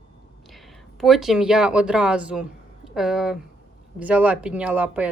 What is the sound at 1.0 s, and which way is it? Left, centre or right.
Speech, centre.